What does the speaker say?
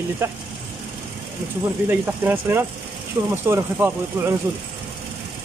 اللي تحت، تشوفون في لي تحت نهاية هناك، شوفوا مستوى الانخفاض ويطلع ونزول.